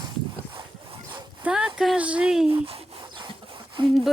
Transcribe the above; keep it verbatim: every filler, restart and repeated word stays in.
Та кажи. Він.